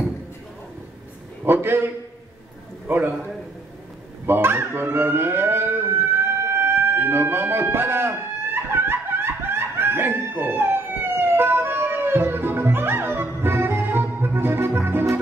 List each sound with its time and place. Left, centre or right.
1.4 s a man's voice: right
2.9 s a man's voice: right
4.3 s music: right